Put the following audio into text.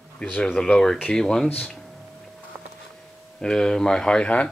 These are the lower key ones. My hi-hat.